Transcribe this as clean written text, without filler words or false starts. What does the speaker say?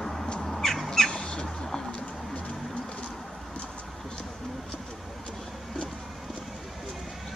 Said to him, just have mercy.